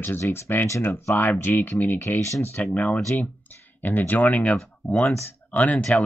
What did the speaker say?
As the expansion of 5G communications technology and the joining of once unintelligible.